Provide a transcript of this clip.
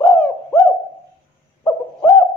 (no speech)